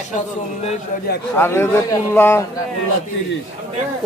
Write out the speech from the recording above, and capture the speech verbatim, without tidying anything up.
আর এই যে কুল্লা? তিরিশ।